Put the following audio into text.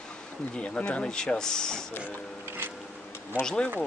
Ні, на даний час можливо.